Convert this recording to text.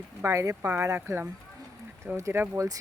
বাইরে পা রাখলাম। তো যেটা বলছি।